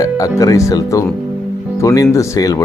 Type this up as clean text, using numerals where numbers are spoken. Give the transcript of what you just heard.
அக்கறை செலுத்தும், துணிந்து செயல்படும்.